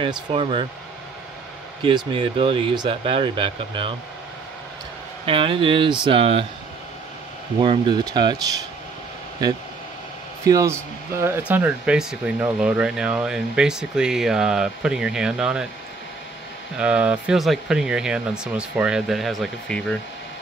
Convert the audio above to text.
Transformer gives me the ability to use that battery backup now. And it is warm to the touch. It feels, it's under basically no load right now, and basically putting your hand on it feels like putting your hand on someone's forehead that has like a fever.